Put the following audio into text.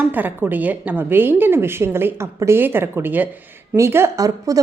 தரக்கூடிய, நம்ம வேண்டின விஷயங்களை அப்படியே தரக்கூடிய மிக அற்புத.